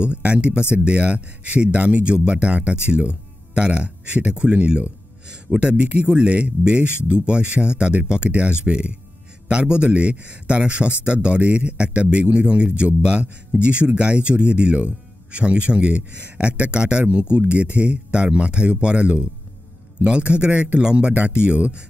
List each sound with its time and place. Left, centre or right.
0.0 s a man's voice: right
21.5 s speech: right